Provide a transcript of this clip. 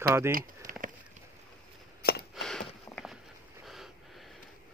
दिखा दें।